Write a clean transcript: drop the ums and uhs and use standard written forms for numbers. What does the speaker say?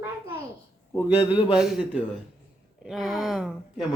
কোন দিলে বাইরে যেতে হয়। কেমন?